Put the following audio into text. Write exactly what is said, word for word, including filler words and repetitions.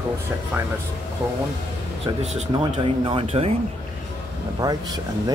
Of course, that famous horn. So this is nineteen nineteen, and the brakes, and there.